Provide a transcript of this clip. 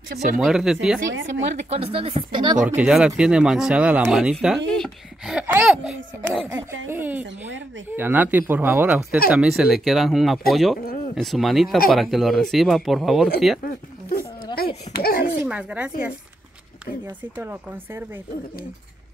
¿Se muerde, tía? Sí, se muerde cuando está desesperado. Porque ya la tiene manchada la manita. Sí, su manchita ahí porque se muerde. Tía Nati, por favor, a usted también se le queda un apoyo en su manita para que lo reciba, por favor, tía. Muchísimas gracias. Que Diosito lo conserve, porque